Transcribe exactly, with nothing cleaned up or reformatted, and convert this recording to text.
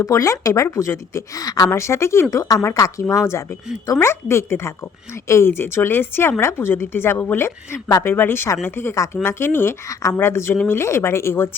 পড়লাম এবার পুজো দিতে। আমার সাথে কিন্তু আমার কাকিমাও যাবে, তোমরা দেখতে থাকো। এই যে চলে এসেছি আমরা পুজো দিতে যাব বলে। বাপের বাড়ির সামনে থেকে কাকিমাকে নিয়ে আমরা দুজনে মিলে এবারে এগোচ্ছি।